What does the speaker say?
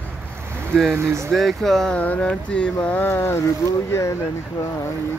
Denizde karartı var bu gelen kayık.